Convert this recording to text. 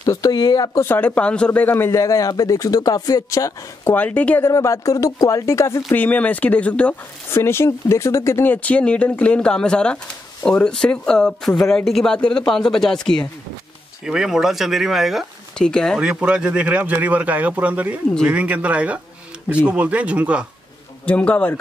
दोस्तों ये आपको 550 रुपये का मिल जाएगा। यहाँ पे देख सकते हो काफ़ी अच्छा क्वालिटी की अगर मैं बात करूँ तो क्वालिटी काफ़ी प्रीमियम है इसकी, देख सकते हो फिनिशिंग देख सकते हो कितनी अच्छी है, neat and clean काम है सारा। और सिर्फ वैरायटी की बात करें तो 550 की है। ये भैया मॉडल चंदेरी में आएगा। ठीक है। और ये पूरा जो देख रहे हैं आप जरी वर्क आएगा पूरा अंदर, ये वीविंग के अंदर आएगा। इसको बोलते हैं झुमका, झुमका वर्क।